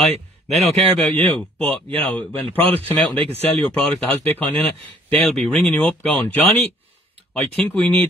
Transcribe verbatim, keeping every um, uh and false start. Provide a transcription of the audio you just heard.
Right? They don't care about you. But, you know, when the products come out and they can sell you a product that has Bitcoin in it, they'll be ringing you up going, Johnny, I think we need